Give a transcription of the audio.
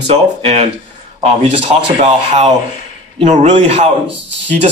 Himself, and he just talks about how, really how he just